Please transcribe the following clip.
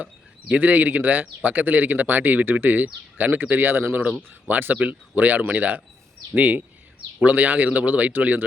எதிரே இருக்கின்ற பக்கத்தில் இருக்கின்ற பாட்டியை விட்டுவிட்டு கண்ணுக்கு தெரியாத நண்பனுடன் வாட்ஸ்அப்பில் உரையாடும் மனிதா, நீ குழந்தையாக இருந்தபொழுது வயிற்று வலி என்று.